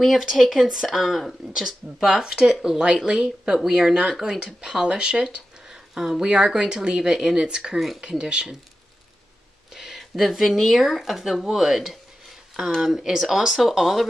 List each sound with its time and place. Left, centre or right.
0.0 s speech: centre; by 8.5 s right
9.8 s speech: centre